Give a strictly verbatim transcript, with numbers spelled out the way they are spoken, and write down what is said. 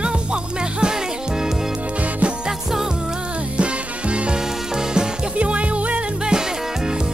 Don't want me, honey, that's all right. If you ain't willing, baby.